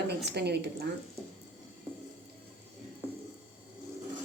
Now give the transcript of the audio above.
Mix பண்ணி விட்டுக்கலாம்.